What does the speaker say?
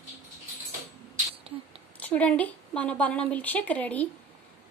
చూడండి, మన banana milk shake ready.